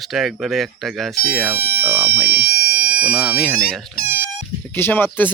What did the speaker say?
গাছটা একবারে একটা গাছই, তাও আম হয়নি, কোনো আমই হয়নি গাছটা। কিসে মারতেছে?